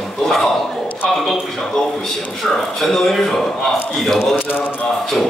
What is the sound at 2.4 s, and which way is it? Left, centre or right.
A man's voice, centre.